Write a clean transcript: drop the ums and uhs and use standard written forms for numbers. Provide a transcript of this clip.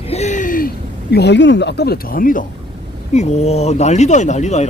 이야, 이거는 아까보다 더합니다. 이거, 와, 난리도 아니, 난리도 아니라.